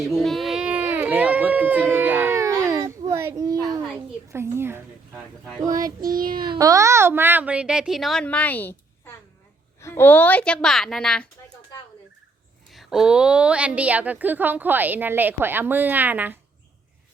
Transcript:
4 โมง แล้วเบิดทุกสิ่งทุกอย่าง ปวดเยี่ยว ไปเนี่ย ปวดเยี่ยว โอ้ มาบ่ได้ ได้ที่นอนใหม่ โอ้ย จักบาทนะนะ โอ้ย อันเดียวก็คือของข่อยนั่นแหละ ข่อยเอาเมือนะ